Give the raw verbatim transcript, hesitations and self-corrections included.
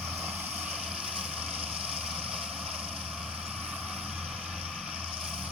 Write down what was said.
(no speech)